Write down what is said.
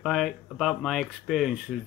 About my experience of